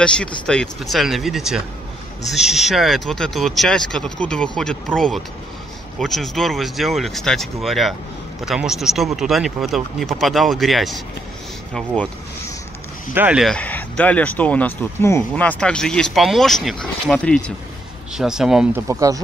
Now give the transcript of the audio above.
Защита стоит специально, видите? Защищает вот эту вот часть, откуда выходит провод. Очень здорово сделали, кстати говоря. Потому что, чтобы туда не попадала грязь. Вот. Далее что у нас тут? Ну, у нас также есть помощник. Смотрите. Сейчас я вам это покажу.